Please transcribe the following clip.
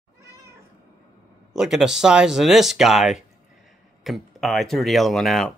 Look at the size of this guy. I threw the other one out.